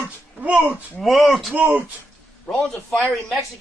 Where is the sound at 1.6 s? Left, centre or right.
Right.